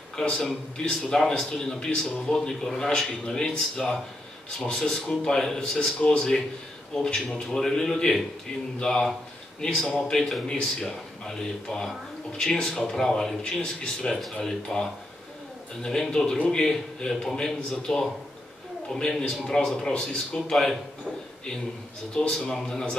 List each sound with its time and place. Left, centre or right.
0.1 s a man's voice: centre
22.2 s a man's voice: centre